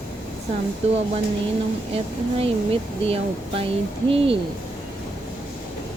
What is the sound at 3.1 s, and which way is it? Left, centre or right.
Speech, right.